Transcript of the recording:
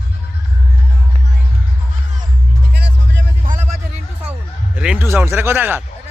এখানে সবচেয়ে বেশি ভালো বাজে রিন্টু সাউন্ড। রেন্টু সাউন্ড, সেটা কোথাকার?